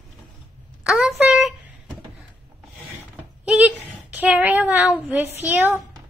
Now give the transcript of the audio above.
Other you could carry around with you.